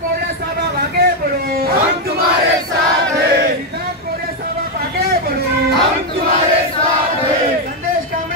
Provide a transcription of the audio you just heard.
मौर्य साहब, आप आगे बढ़ो. हम तुम्हारे साथ हैं. सिद्धार्थ मौर्य साहब, आप आगे बढ़ो. हम तुम्हारे साथ हैं. संदेश.